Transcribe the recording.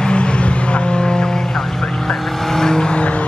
Challenge, but as you say,